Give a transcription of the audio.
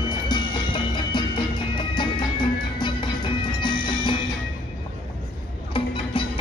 (no speech)